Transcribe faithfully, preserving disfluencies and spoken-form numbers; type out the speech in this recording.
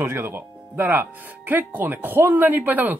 正直なとこ。だから、結構ね、こんなにいっぱい食べるの。